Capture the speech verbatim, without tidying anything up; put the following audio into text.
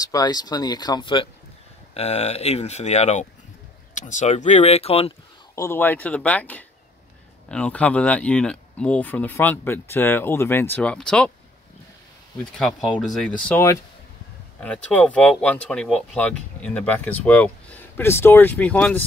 Space, plenty of comfort, uh, even for the adult. So rear aircon all the way to the back, and I'll cover that unit more from the front, but uh, all the vents are up top with cup holders either side, and a twelve volt one twenty watt plug in the back as well. Bit of storage behind the